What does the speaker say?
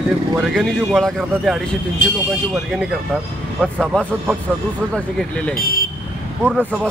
वर्गणी जी गोळा करतात ते 250-300 लोकांची वर्गणी करतात, पण सभासद फक्त सदुसष्ट असे घेतलेले आहेत. पूर्ण सभासद.